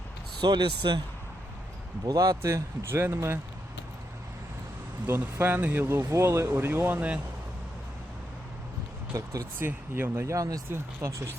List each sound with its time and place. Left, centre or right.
0.4 s speech: right
2.0 s speech: right
5.0 s speech: right
6.1 s speech: right
9.1 s speech: right
9.6 s speech: right
10.3 s speech: right
11.0 s speech: right